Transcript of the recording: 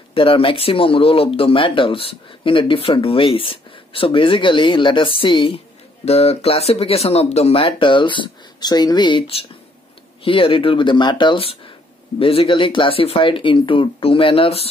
There are maximum role of the metals in a different ways. So basically, let us see the classification of the metals. So in which here it will be the metals basically classified into two manners.